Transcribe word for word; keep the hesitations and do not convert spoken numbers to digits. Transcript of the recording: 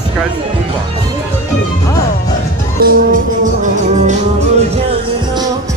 This guy's boombox. Oh.